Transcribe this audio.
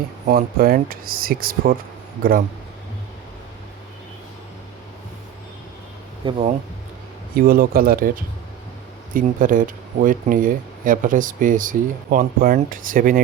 1.64 গ্রাম এবং ইয়েলো কালারের তিন পারের ওয়েট নিয়ে অ্যাভারেজ পেয়েছি 1.78।